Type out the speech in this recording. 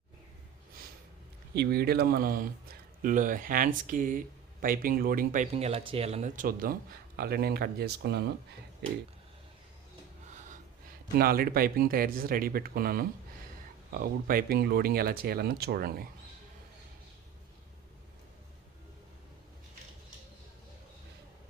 ఈ వీడియోలో మనం హ్యాండ్స్కి piping, loading piping ఎలా చేయాలనేది చూద్దాం. ఆల్రెడీ నేను కట్ చేసుకున్నాను. నేను ఆల్రెడీ పైపింగ్ తయారు చేసి రెడీ పెట్టుకున్నాను. ఇప్పుడు పైపింగ్ లోడింగ్ ఎలా చేయాలన్నది చూడండి.